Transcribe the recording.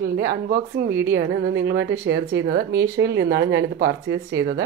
Unboxing video ആണ് ഇന്ന് നിങ്ങളുമായിട്ട് ഷെയർ ചെയ്യുന്നത്. മീഷോയിൽ നിന്നാണ് ഞാനിത് പർച്ചേസ് ചെയ്തത്.